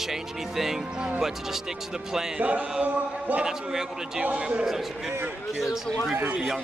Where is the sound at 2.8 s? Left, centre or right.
Right.